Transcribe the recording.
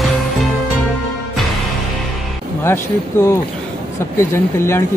महाराष्ट्र तो सबके जन कल्याण की।